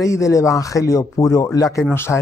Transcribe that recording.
Ley del Evangelio puro la que nos